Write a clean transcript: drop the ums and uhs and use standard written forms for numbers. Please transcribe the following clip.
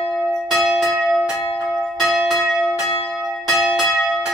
(no speech)